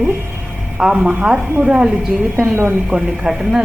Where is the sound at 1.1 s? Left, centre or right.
Right.